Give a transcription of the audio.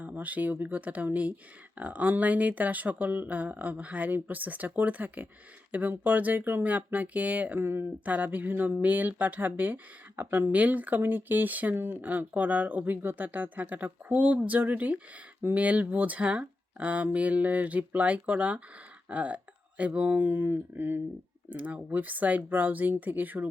আমার সেই অভিজ্ঞতাটাও নেই। অনলাইনেই তারা সকল হায়ারিং প্রসেসটা করে থাকে এবং পর্যায়ক্রমে আপনাকে তারা বিভিন্ন মেল পাঠাবে। আপনার মেল কমিউনিকেশন করার অভিজ্ঞতাটা থাকাটা খুব জরুরি। মেল বোঝা, মেলের রিপ্লাই করা এবং ওয়েবসাইট ব্রাউজিং থেকে শুরু।